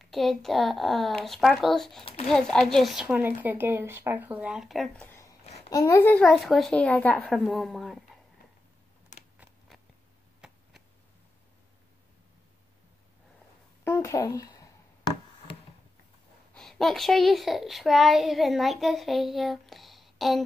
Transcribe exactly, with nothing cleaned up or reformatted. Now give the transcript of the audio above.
did the uh, sparkles because I just wanted to do sparkles after. And this is my squishy I got from Walmart. Okay. Make sure you subscribe and like this video. And